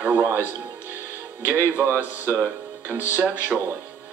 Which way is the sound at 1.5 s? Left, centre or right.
Right.